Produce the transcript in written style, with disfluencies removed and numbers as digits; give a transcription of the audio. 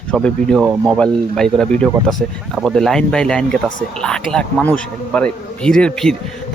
সবে video mobile by করে video করতেছে। তারপর line by line গেতাছে, lakh lakh মানুষ, একবারে ভিড়ের ভিড়।